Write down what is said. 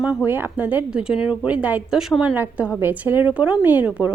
মা হয়ে আপনাদের দুজনের উপরই দায়িত্ব সমান রাখতে হবে, ছেলের উপরও মেয়ের উপরও।